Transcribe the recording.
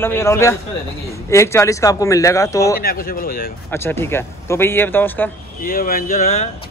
मतलब ये राहुल भैया 1.40 का आपको मिल जाएगा, तो नेगोशिएबल हो जाएगा। अच्छा ठीक है, तो भाई ये बताओ उसका। ये एवेंजर है।